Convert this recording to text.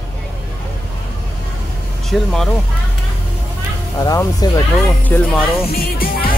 Chill मारो, आराम से बैठो, चिल मारो।